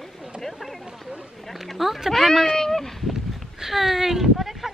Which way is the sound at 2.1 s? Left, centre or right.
Centre.